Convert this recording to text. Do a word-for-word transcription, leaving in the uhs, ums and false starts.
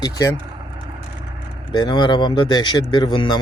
İken benim arabamda dehşet bir vınlama.